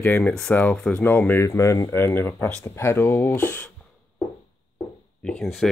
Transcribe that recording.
Game itself, there's no movement, and if I press the pedals, you can see.